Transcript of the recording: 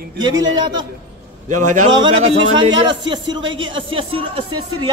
ये भी ले जाता। जब 1000 रुपए का सामान ले लिया। 80-80 रुपए की, 80-80 रियाल।